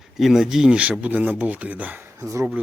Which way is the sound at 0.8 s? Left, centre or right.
Right.